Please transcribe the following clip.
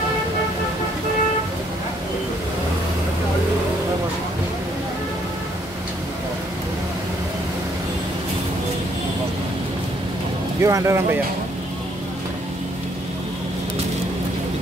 Give 100 भैया.